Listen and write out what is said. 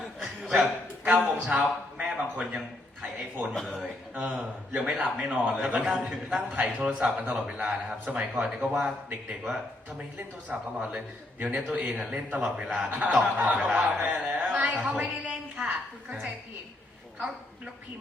แบบ9 โมงเช้าแม่บางคนยังไถไอโฟนอยู่เลย เออ ยังไม่หลับไม่นอนเลย แล้วก็นั่งนั่งไถโทรศัพท์กันตลอดเวลานะครับ สมัยก่อนเนี่ยก็ว่าเด็ก ๆ ว่าทำไมเล่นโทรศัพท์ตลอดเลย เดี๋ยวนี้ตัวเองอ่ะเล่นตลอดเวลา TikTok ตลอดเวลา ว่าแม่แล้ว ไม่เขาไม่ได้เล่นค่ะ คุณเข้าใจผิดเขาพิมพ์